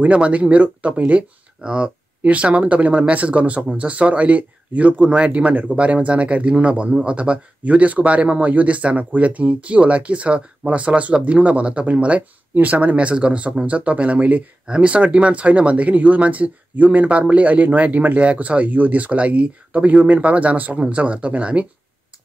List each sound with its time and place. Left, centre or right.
0.0 s speech: right